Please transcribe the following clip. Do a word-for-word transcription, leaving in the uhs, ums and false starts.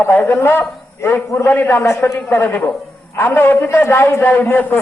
এই জন্য এই কুরবানিটা আমরা সঠিকভাবে দিব। আমরা অতীতে যাই যাই নিয়ত।